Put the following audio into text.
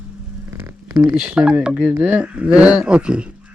Şimdi işleme girdi ve Okey.